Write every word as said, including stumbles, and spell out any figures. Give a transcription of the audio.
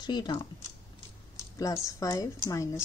three down, plus five minus.